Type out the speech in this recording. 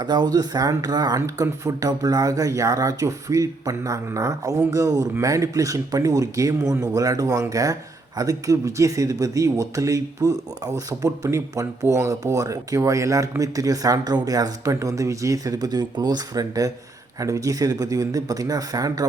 அதாவது சாண்ட்ரா அன்கம்ஃபர்டபுளாக யாராச்சும் ஃபீல் பண்ணாங்கன்னா அவங்க ஒரு மேனிப்புலேஷன் பண்ணி ஒரு கேம் ஒன்று விளையாடுவாங்க. அதுக்கு விஜய் சேதுபதி ஒத்துழைப்பு அவர் சப்போர்ட் பண்ணி போவார். ஓகேவா? எல்லாருக்குமே தெரியும் சாண்ட்ராவுடைய ஹஸ்பண்ட் வந்து விஜய் சேதுபதி ஒரு close friend. And Vijay Sethupathi வந்து பார்த்திங்கன்னா சாண்ட்ரா.